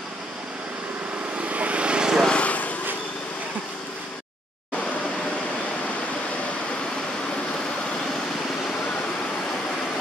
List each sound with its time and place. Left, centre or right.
1.4 s vehicle: right; by 2.2 s centre
2.3 s vehicle: left